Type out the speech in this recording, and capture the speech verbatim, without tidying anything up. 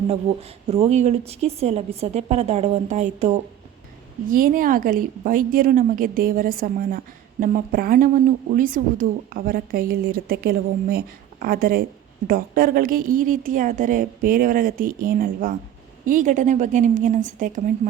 ರೋಗಿಗಳು ಚಿಕಿತ್ಸೆ ಲಭಿಸದೆ ಪರದಾಡುವಂತಾಯಿತು. ಏನೇ ಆಗಲಿ, ವೈದ್ಯರು ನಮಗೆ ದೇವರ ಸಮಾನ. ನಮ್ಮ ಪ್ರಾಣವನ್ನು ಉಳಿಸುವುದು ಅವರ ಕೈಯಲ್ಲಿರುತ್ತೆ ಕೆಲವೊಮ್ಮೆ. ಆದರೆ ಡಾಕ್ಟರ್ಗಳಿಗೆ ಈ ರೀತಿ ಆದರೆ ಬೇರೆಯವರ ಗತಿ ಏನಲ್ವಾ? ಈ ಘಟನೆ ಬಗ್ಗೆ ನಿಮ್ಗೇನು ಅನಿಸುತ್ತೆ ಕಮೆಂಟ್ ಮಾಡಿ.